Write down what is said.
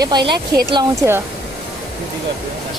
पहिला खेत लाउँथ्यो।